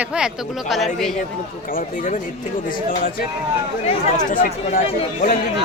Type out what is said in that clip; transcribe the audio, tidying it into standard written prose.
দেখো এতগুলো কালার পেয়ে যাবেন। কালার পেয়ে যাবেন, এর থেকেও বেশি কালার আছে, 10টা সেট করা আছে। বলেন দিদি।